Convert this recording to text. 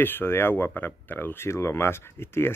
De agua, para traducirlo más. Estoy